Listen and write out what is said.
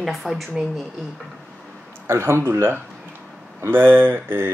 Nafa jumɛn ɲɛ e ye? Alhamdulillah, an bɛ.